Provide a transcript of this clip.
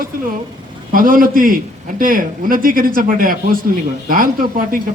పోస్టులు పదోన్నతి అంటే ఉన్నతీకరించబడ్డాయి ఆ పోస్టులని కూడా. దాంతోపాటు ఇంకా.